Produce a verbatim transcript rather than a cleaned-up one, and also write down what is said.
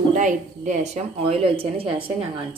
ചൂടായതിന് ശേഷം ഓയിൽ ഒഴിച്ചതിന് ശേഷം ഞാൻ കാണിച്ചു.